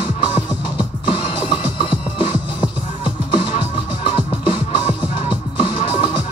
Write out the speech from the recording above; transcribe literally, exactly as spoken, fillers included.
(no speech)